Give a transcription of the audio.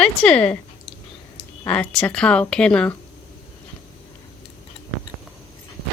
হয়েছে? আচ্ছা খাও, খেয়ে নাও।